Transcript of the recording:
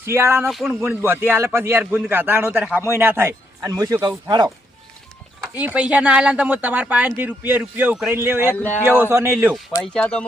શિયાળાનો કોણ ગુંદ બોતી હાલે પછી યાર ગુંદ ખાતાનો તારે હામોય ના થાય. અને હું શું કહું, હાડો, એ પૈસા ના આલ્યા ને તો હું તમારા પાસેથી રૂપિયો રૂપિયો ઉકરાઈને લેવ, એક રૂપિયો ઓછો નહીં લેવ. પૈસા તો.